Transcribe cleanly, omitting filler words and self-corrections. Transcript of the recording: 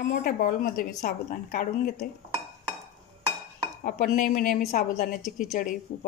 मोठ्या बाउलमध्ये मी साबुदाणा काढून घेते. आपण नेहमी नेहमी साबुदाण्याची खिचडी.